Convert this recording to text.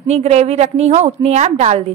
जितनी ग्रेवी रखनी हो उतनी आप डाल दीजिए।